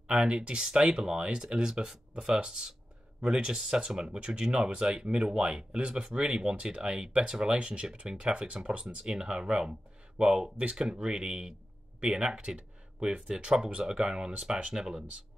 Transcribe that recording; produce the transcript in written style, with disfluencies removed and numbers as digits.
And it destabilised Elizabeth I's religious settlement, which, would you know, was a middle way. Elizabeth really wanted a better relationship between Catholics and Protestants in her realm. Well, this couldn't really be enacted with the troubles that are going on in the Spanish Netherlands.